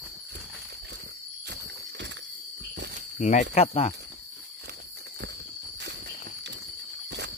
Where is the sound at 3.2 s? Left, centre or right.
Left.